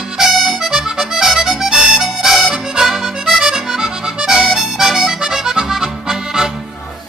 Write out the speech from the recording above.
(no speech)